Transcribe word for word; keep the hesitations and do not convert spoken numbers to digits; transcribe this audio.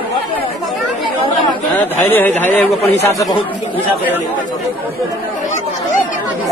धैले है धैले है, अपन हिसाब से बहुत हिसाब से।